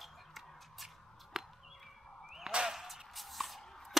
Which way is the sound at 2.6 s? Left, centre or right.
Centre.